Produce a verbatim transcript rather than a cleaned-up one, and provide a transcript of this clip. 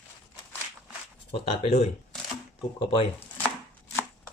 ก็ตัดไปเลย ทุบเข้าไป